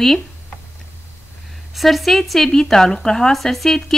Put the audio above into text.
Sir Syed से भी ताल्लुक़ रहा। सर सैयद के।